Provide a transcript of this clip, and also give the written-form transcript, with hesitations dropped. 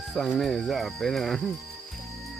Sang ne za pe na.